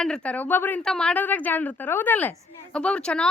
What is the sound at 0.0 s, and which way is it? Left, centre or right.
A woman's voice, centre.